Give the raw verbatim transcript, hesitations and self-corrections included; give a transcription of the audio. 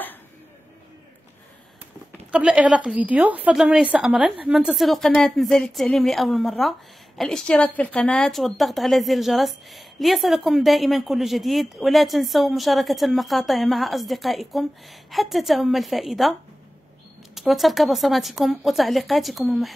قبل إغلاق الفيديو، فضلا وليس أمرا، من تصل قناة نزال التعليم لأول مرة الاشتراك في القناة والضغط على زر الجرس ليصلكم دائما كل جديد، ولا تنسوا مشاركة المقاطع مع أصدقائكم حتى تعم الفائدة، وترك بصماتكم وتعليقاتكم المحبة.